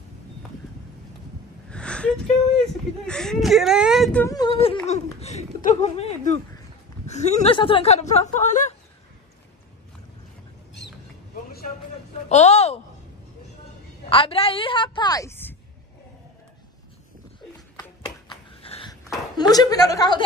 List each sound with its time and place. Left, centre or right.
1.7 s a sound: centre
2.6 s speech: centre; by 8.6 s left
12.3 s speech: left
14.0 s speech: centre
18.3 s a sound: centre
19.3 s a woman's voice: centre